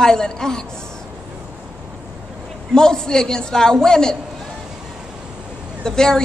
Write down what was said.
Violent acts, mostly against our women, the very